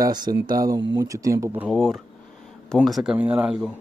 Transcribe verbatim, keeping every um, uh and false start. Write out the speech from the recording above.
Sentado mucho tiempo, por favor, póngase a caminar algo.